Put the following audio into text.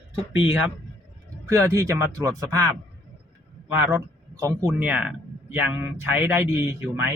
ทุกปีครับ เพื่อที่จะมาตรวจสภาพ ว่ารถของคุณเนี่ยยังใช้ได้ดีอยู่ไหม